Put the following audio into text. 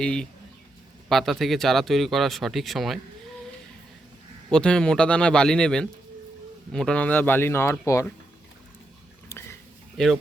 এই পাতা থেকে চারা তৈরি করার সঠিক সময়। প্রথমে মোটা দানা বালি নেবেন। মোটা দানা বালি নেওয়ার পর এর।